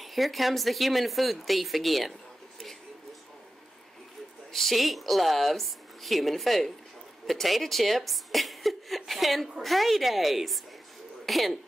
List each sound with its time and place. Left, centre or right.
0.0 s a woman's voice: centre
4.5 s a woman's voice: centre